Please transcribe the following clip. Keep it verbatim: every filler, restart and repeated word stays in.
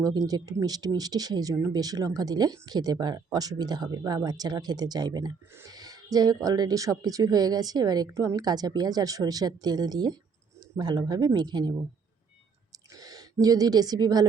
কিন্তু একটু মিষ্টি মিষ্টি, সেই জন্য বেশি লঙ্কা দিলে খেতে পার অসুবিধা হবে বা বাচ্চারা খেতে চাইবে না। যাই হোক, অলরেডি সব কিছুই হয়ে গেছে। এবার একটু আমি কাঁচা পেঁয়াজ আর সরিষার তেল দিয়ে ভালোভাবে মেখে নেব। যদি রেসিপি ভালো।